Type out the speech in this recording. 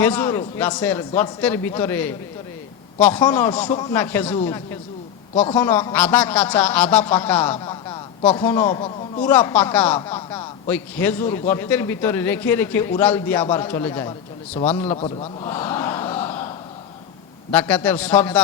খেজুর গাছের গর্তের ভিতরে কখনো শুকনা খেজুর, কখনো আধা কাঁচা আধা পাকা, কখনো পুরা পাকা, ওই খেজুর গর্তের ভিতরে রেখে রেখে উড়াল দিয়ে আবার চলে যায়। সুবহানাল্লাহ পড়ে। ডাকাতের সর্দার।